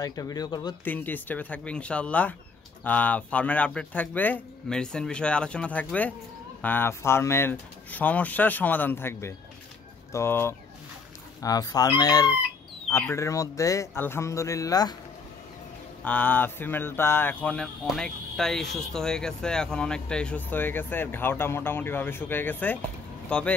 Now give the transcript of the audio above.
একটা ভিডিও করব, তিনটি স্টেপে থাকবে ইনশাআল্লাহ। ফার্মের আপডেট থাকবে, মেডিসিন বিষয়ে আলোচনা থাকবে, ফার্মের সমস্যার সমাধান থাকবে। তো ফার্মের আপডেটের মধ্যে আলহামদুলিল্লাহ ফিমেলটা এখন অনেকটাই সুস্থ হয়ে গেছে, এখন অনেকটাই সুস্থ হয়ে গেছে, এর ঘাওটা মোটামুটিভাবে শুকিয়ে গেছে। তবে